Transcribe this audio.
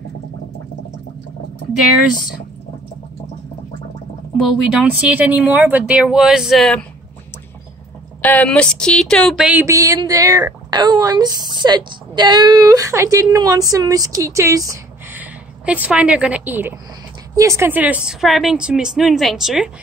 There's, well, we don't see it anymore, but there was a mosquito baby in there. Oh, I'm such, no, I didn't want some mosquitoes. It's fine, they're gonna eat it. Yes, consider subscribing to Miss Noonventure.